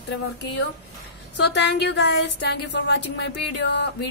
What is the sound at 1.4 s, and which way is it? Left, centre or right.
A woman's voice, left.